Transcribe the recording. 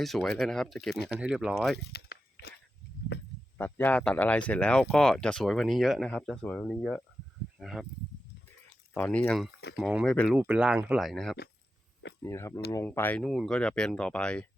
ให้สวยเลยนะครับ จะเก็บงานให้เรียบร้อย ตัดหญ้าตัดอะไรเสร็จแล้วก็จะสวยกว่านี้เยอะนะครับ จะสวยกว่านี้เยอะ นะครับ ตอนนี้ยังมองไม่เป็นรูปเป็นร่างเท่าไหร่นะครับ นี่นะครับลงไปนู่นก็จะเป็นต่อไป